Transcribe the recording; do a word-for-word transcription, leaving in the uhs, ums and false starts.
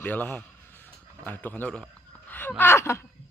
Dia lah. À, tôi khán giả đó.